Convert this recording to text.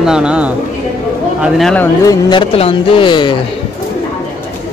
தானா, அதனால வந்து இந்த இடத்துல வந்து.